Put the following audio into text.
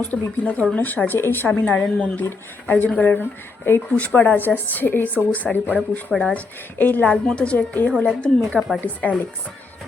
বিভিন্ন ধরনের সাজে। এই স্বামীনারায়ণ মন্দির, একজন এই পুষ্পারাজ আসছে, এই সবুজ শাড়ি পরা পুষ্পারাজ। এই লাল মতো যে এ হলো একদম মেকআপ আর্টিস্ট অ্যালেক্স।